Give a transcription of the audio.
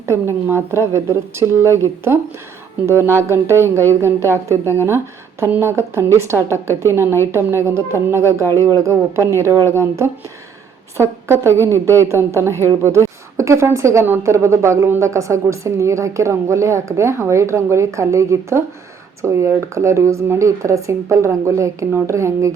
ಟೈಮ್ನಾಗ ಮಾತ್ರ ವೆದರ್ ಚಿಲ್ಲಾಗಿತ್ತು. ಒಂದು 4 ಗಂಟೆ ಹಿಂಗೆ 5 ಗಂಟೆ ಆಗ್ತಿದ್ದಂಗನ ತಣ್ಣಗ ಥಂಡಿ ಸ್ಟಾರ್ಟ್ ಆಕೈತಿ. ಇನ್ನು ನೈಟ್ ಟೈಮ್ನಾಗಂತೂ ತಣ್ಣಗ ಗಾಳಿ ಒಳಗೆ, ಓಪನ್ ಏರಿಯಾ ಒಳಗೆ ಅಂತೂ ಸಖತ್ತಾಗಿ ನಿದ್ದೆ ಆಯಿತು ಅಂತಲೇ ಹೇಳ್ಬೋದು. ಓಕೆ ಫ್ರೆಂಡ್ಸ್, ಈಗ ನೋಡ್ತಾ ಇರ್ಬೋದು, ಬಾಗಿಲು ಮುಂದೆ ಕಸ ಗುಡಿಸಿ ನೀರು ಹಾಕಿ ರಂಗೋಲಿ ಹಾಕಿದೆ. ವೈಟ್ ರಂಗೋಲಿ ಖಾಲಿಗಿತ್ತು. ಸೊ ಎರಡು ಕಲರ್ ಯೂಸ್ ಮಾಡಿ ಈ ಥರ ಸಿಂಪಲ್ ರಂಗೋಲಿ ಹಾಕಿ ನೋಡ್ರಿ ಹೆಂಗೆ.